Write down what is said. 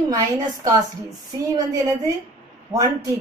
Minus cos D. C வந்து என்னது? 1 degree.